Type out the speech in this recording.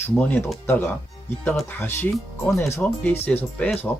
주머니에 넣었다가 이따가 다시 꺼내서 케이스에서 빼서.